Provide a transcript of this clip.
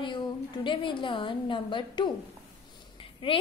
You? Today we learn number 2.